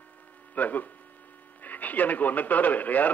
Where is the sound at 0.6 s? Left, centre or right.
Left.